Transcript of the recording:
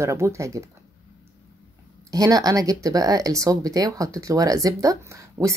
جربوه تعجبكم. هنا أنا جبت بقى الصاج بتاعي وحطيت له ورق زبدة.